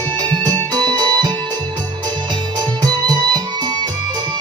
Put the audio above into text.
(no speech)